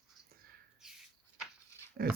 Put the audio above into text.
Evet.